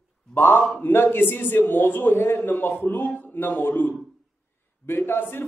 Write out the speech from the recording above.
बाप न किसी से मौजू है, न मखलूक न मौलूद। बेटा सिर्फ।